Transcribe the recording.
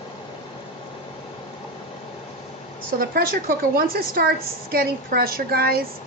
So the pressure cooker, once it starts getting pressure, guys,